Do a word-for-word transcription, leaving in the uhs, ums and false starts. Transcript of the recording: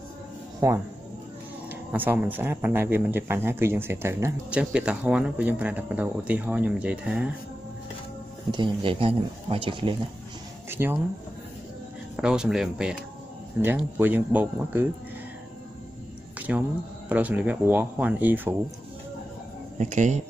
换អក្សរមិនស្អាតប៉ុន្តែវាមិនជាបញ្ហាគឺយើងសេទៅណាអញ្ចឹងពាក្យថា 换 ហ្នឹងគឺយើងប្រែថាបដូរឧទាហរណ៍ខ្ញុំនិយាយថាខ្ញុំនិយាយថាខ្ញុំឲ្យជាឃ្លាណាខ្ញុំបដូរសម្លៀកបំពាក់អញ្ចឹងព្រោះយើងបូកមកគឺខ្ញុំបដូរសម្លៀកបំពាក់我换衣服 OK។